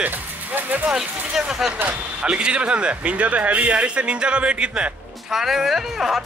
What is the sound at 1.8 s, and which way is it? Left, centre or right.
Speech, right.